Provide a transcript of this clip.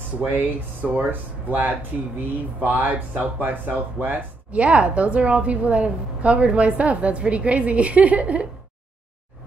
Sway, Source, Vlad TV, Vibe, South by Southwest. Yeah, those are all people that have covered my stuff. That's pretty crazy.